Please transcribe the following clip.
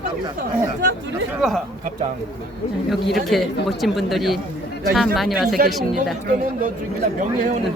갑장. 여기 이렇게 멋진 분들이 참 많이 와서 계십니다. 너 그냥 명예회원.